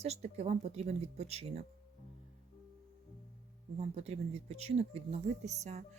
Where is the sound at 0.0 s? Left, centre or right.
Right.